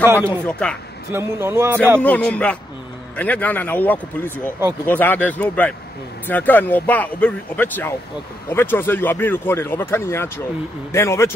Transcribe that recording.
Come out of your car. Tena mu na ɔno ara. Tena mu na ɔno mmra. Ɛnyɛ Ghana na wowɔ akɔ police hɔ because there is no bribe. Tena car no, ɔba a ɔbɛkyia wo, ɔbɛkyerɛ sɛ you are being recorded, ɔbɛka ne nyinaa kyerɛ wo, then ɔbɛkyerɛ.